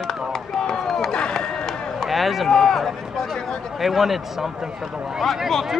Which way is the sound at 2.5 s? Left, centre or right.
Centre.